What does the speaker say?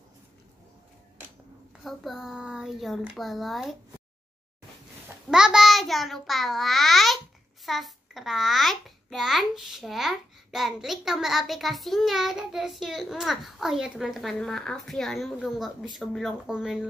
Bye bye, jangan lupa like. Bye bye, jangan lupa like, subscribe, dan share, dan klik tombol aplikasinya. Dadah, see you. Oh ya teman-teman, maaf ya, ini udah nggak bisa bilang komen.